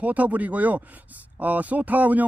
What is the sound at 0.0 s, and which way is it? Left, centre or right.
Speech, right.